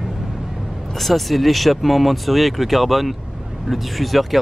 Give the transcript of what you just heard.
Ça c'est l'échappement Mansory avec le carbone, le diffuseur.